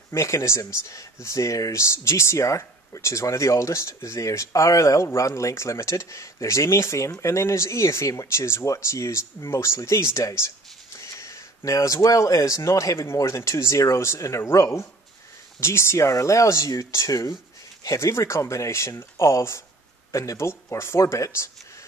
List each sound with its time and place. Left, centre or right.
0.1 s speech: left